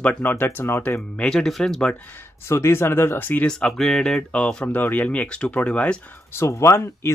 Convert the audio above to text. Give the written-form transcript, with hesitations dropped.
But that's not a major difference. But so this is another series upgraded from the Realme X2 Pro device. So one is